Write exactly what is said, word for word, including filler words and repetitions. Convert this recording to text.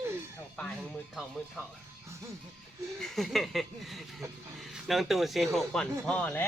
ทางปลายทางมือเข่ามือเข่า น้องตูนสีหกขวัญพ่อแล้ว.